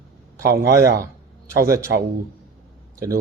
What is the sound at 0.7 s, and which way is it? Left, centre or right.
Speech, centre.